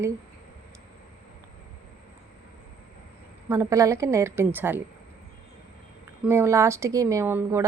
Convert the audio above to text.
మన పిల్లలకి నేర్పించాలి. మేము లాస్ట్కి మేము కూడా.